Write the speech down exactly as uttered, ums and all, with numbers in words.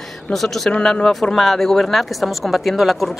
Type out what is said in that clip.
Nosotros en una nueva forma de gobernar, que estamos combatiendo la corrupción.